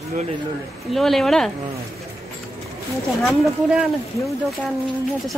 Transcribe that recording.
लोलेबाट। यो चाहिँ हाम्रो पुरानो घिउ दोकान। यहाँ चाहिँ।